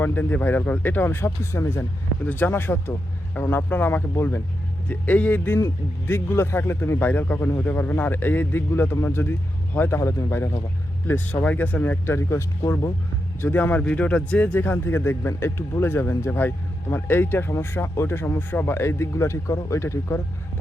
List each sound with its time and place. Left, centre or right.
0.0 s speech: left
4.9 s speech: centre
5.5 s speech: left
10.0 s a man's voice: left
11.0 s speech: left
13.4 s speech: left